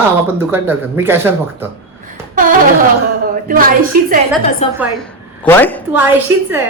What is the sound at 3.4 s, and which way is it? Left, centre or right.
Speech, right.